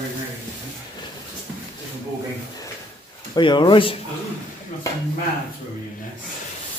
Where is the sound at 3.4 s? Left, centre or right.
Centre.